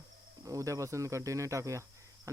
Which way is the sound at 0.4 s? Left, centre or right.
Right.